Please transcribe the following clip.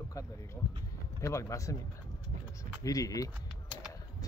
축하드리고 대박 났습니다. 그래서 미리.